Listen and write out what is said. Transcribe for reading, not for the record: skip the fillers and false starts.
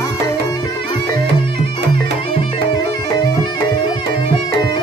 (no speech)